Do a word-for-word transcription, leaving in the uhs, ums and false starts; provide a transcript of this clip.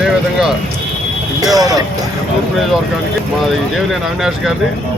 అదేవిధంగా విజయవాడ తూర్పు నియోజకవర్గానికి మా దేవినేని అవినాష్ గారిని.